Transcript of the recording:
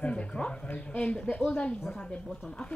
The crop and the older leaves are at the bottom. After.